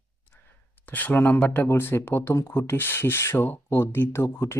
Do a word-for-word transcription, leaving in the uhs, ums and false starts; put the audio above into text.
তো ষোলো নাম্বারটা বলছে, প্রথম খুঁটির শীর্ষ ও দ্বিতীয় খুঁটির।